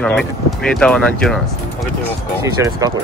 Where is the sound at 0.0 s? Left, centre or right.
Centre.